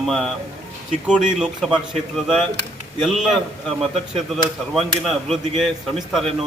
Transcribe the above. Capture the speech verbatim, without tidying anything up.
ನಮ್ಮ ಚಿಕ್ಕೋಡಿ ಲೋಕಸಭಾ ಕ್ಷೇತ್ರದ ಎಲ್ಲ ಆ, ಮತಕ್ಷೇತ್ರದ ಸರ್ವಾಂಗೀಣ ಅಭಿವೃದ್ಧಿಗೆ ಶ್ರಮಿಸ್ತಾರೆ ಅನ್ನೋ.